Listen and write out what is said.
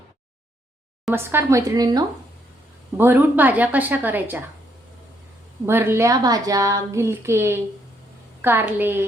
नमस्कार मैत्रिणींनो, भरून भाज्या कशा करायच्या? भरल्या भाज्या, गिलके, कारले.